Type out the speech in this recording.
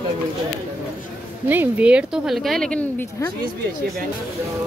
नहीं, वेट तो हल्का है लेकिन बीच, हाँ। चीज़ भी अच्छी है।